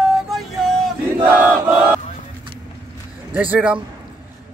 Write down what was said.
Jai Sriram.